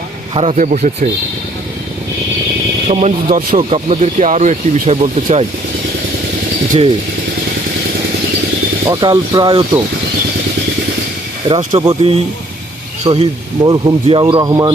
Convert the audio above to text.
হারাতে বসেছে। সম্মানিত দর্শক, আপনাদেরকে আরও একটি বিষয় বলতে চাই যে অকাল প্রয়াত রাষ্ট্রপতি শহীদ মরহুম জিয়াউর রহমান।